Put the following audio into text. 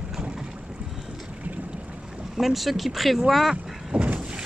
Même ceux qui prévoient.